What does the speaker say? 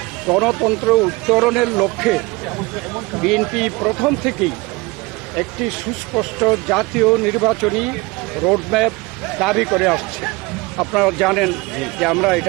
গণতন্ত্র উত্তরণের লক্ষ্যে বিএনপি প্রথম থেকেই একটি সুস্পষ্ট জাতীয় নির্বাচনী রোডম্যাপ দাবি করে আসছে। আপনারা জানেন যে আমরা এটা।